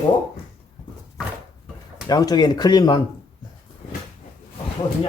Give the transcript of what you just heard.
양쪽에 있는 클립만.